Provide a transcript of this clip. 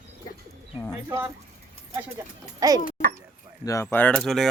হ্যাঁ। যা পায়রাটা চলে।